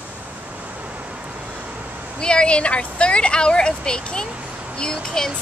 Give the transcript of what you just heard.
We are in our third hour of baking. You can